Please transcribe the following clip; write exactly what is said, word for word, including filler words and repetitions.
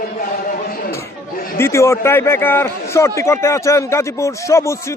দ্বিতীয় টাইব্রেকার শটটি করতে আছেন গাজীপুর সবুজ।